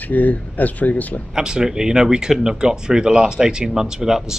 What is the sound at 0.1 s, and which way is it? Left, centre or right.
Speech, left.